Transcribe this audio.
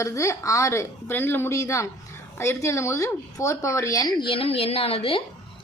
வருது 6. இப்போ ரெண்டில் முடியுதா? அதை எடுத்து எழுதும்போது 4 பவர் என் எனும் எண்ணானது.